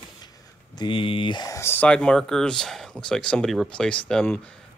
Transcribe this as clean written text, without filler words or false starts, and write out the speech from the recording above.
The side markers, looks like somebody replaced them.